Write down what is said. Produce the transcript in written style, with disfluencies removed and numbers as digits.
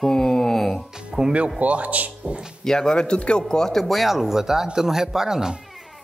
Com o meu corte. E agora tudo que eu corto eu ponho a luva, tá? Então não repara não.